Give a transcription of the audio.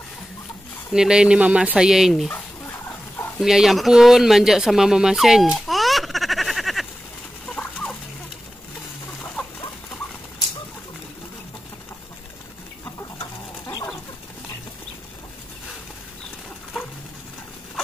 Inilah ini mama saya ini. Ini ayam pun manja sama mama saya ini.